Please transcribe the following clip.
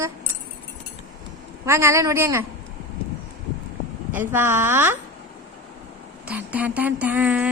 வாங்க அலன் ஓடியாங்க. Alva. Don Don Don Don.